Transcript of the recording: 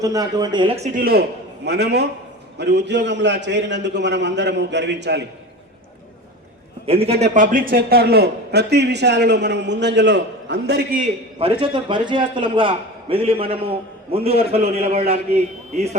అటువంటి ఎలక్ట్రిసిటీలో మనము మరి ఉద్యోగంలో చేరినందుకు మనం అందరము గర్వించాలి. ఎందుకంటే పబ్లిక్ సెక్టార్లో ప్రతి విషయాలలో మనం ముందంజలో అందరికీ పరిచయస్తులంగా మెదిలి మనము ముందు వరుసలో నిలబడడానికి ఈ.